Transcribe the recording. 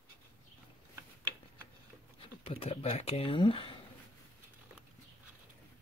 So put that back in.